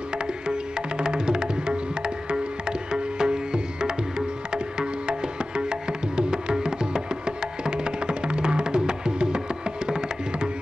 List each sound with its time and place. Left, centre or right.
0.5 s music: right
5.6 s music: right